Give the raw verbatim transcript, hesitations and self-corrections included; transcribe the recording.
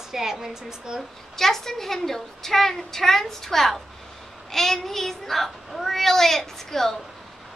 At Winton School. Justin Hindle turn, turns twelve, and he's not really at school.